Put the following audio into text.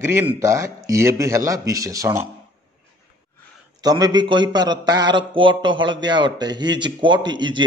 ଗ୍ରୀନଟା, ଇଏ ବି ହେଲା ବିଶେଷଣ। ତମେ ବି କହିପାର, ତାର କୋଟ ହଳଦିଆ ଅଟେ। His coat is.